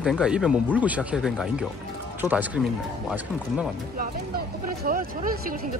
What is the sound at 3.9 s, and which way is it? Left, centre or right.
Speech, right.